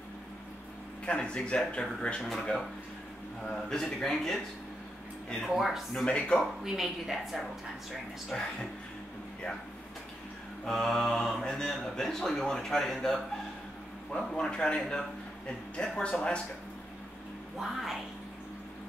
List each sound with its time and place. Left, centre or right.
1.0 s speech: centre
2.2 s a man's voice: centre
3.8 s a woman's voice: centre
5.4 s a woman's voice: centre
6.0 s speech: left
6.4 s a woman's voice: centre
8.3 s a man's voice: centre
10.6 s a man's voice: centre
14.1 s a man's voice: centre
17.6 s a woman's voice: centre